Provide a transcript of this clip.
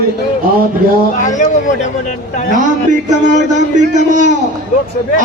आत घ्या. नाम भी कमाओ, दाम भी कमाओ.